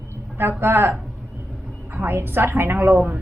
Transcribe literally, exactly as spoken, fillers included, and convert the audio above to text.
แล้วก็ หอยซอสหอยนางรม